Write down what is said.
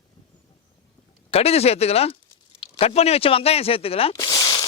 கடுகு சேர்த்துக்கலாம். கட் பண்ணி வச்ச வெங்காயம் சேர்த்துக்கலாம்.